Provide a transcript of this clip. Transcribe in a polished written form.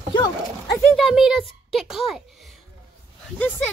Yo, I think that made us get caught. This is it.